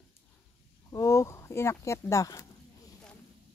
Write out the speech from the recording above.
Oh, inakyat da.